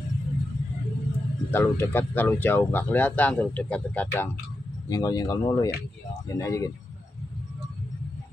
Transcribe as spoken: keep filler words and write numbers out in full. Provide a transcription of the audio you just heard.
Terlalu dekat, terlalu jauh nggak kelihatan, terlalu dekat kadang nyenggol-nyenggol mulu ya. Ini aja gini.